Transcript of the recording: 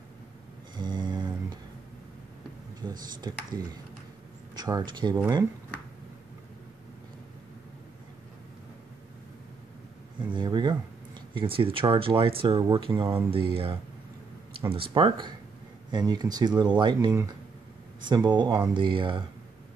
And just stick the charge cable in. And there we go. You can see the charge lights are working on the Spark, and you can see the little lightning symbol on the